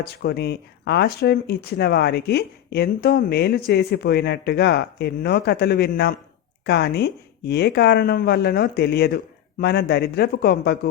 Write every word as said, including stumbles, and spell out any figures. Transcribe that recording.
దాచుకొని ఆశ్రయం ఇచ్చిన వారికి ఎంతో మేలు చేసిపోయినట్టుగా ఎన్నో కథలు విన్నాం. కానీ ఏ కారణం వల్లనో తెలియదు, మన దరిద్రపు కొంపకు.